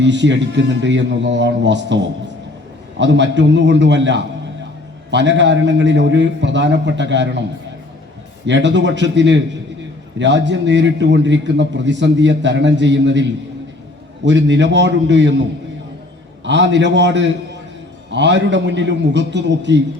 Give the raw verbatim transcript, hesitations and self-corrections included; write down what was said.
വീശിയടിക്കുന്നുണ്ട് എന്നുള്ളതാണ് വാസ്തവം. അത് മറ്റൊന്നുകൊണ്ടുമല്ല, പല കാരണങ്ങളിൽ ഒരു പ്രധാനപ്പെട്ട കാരണം ഇടതുപക്ഷത്തിന് രാജ്യം നേരിട്ടുകൊണ്ടിരിക്കുന്ന പ്രതിസന്ധിയെ തരണം ചെയ്യുന്നതിൽ ഒരു നിലപാടുണ്ട് എന്നും ആ നിലപാട് ആരുടെ മുന്നിലും മുഖത്തു നോക്കി.